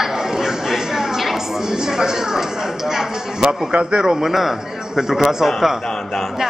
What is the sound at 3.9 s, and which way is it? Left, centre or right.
Speech, centre.